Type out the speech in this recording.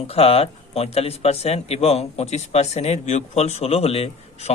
সংখ্যার 45% এবং 25%-এর বিয়োগফল 16 হলে।